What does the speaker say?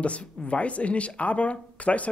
Das weiß ich nicht, aber gleichzeitig